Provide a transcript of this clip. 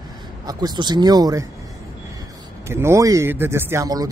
A questo signore che noi detestiamo, lo